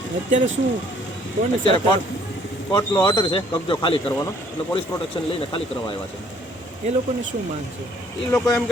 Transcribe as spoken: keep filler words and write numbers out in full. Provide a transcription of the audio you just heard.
અત્યારે શું કોની સાથે? અત્યારે કોર્ટ કોર્ટનો ઓર્ડર છે કબજો ખાલી કરવાનો, એટલે પોલીસ પ્રોટેક્શન લઈને ખાલી કરવા આવ્યા છે. એ લોકોની શું માંગ છે? એ લોકો એમ.